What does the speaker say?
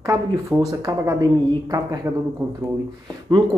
Cabo de força, cabo HDMI, cabo carregador do controle, um